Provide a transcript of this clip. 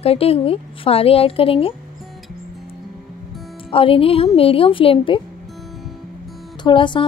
कटे हुए फारे ऐड करेंगे और इन्हें हम मीडियम फ्लेम पे थोड़ा सा